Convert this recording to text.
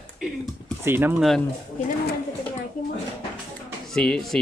สีน้ำเงิน สีน้ำเงินจะเป็นงาขี้ม่อน สี